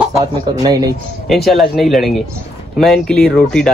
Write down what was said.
साथ में करूँ, नहीं नहीं इंशाल्लाह आज नहीं लड़ेंगे। मैं इनके लिए रोटी डाल।